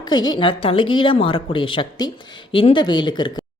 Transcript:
வாழ்க்கையை நல்லா தலைகீழாக மாறக்கூடிய சக்தி இந்த வேலுக்கு இருக்குது.